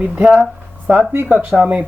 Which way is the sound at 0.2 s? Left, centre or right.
Centre.